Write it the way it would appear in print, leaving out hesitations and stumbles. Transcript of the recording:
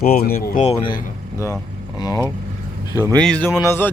Повний, повний. Повний привод, Да. Воно. Все, ми їздимо назад.